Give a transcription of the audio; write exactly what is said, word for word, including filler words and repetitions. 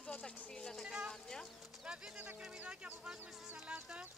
Εδώ τα ξύλα, τα καλάμια. Να δείτε τα κρεμμυδάκια που βάζουμε στη σαλάτα.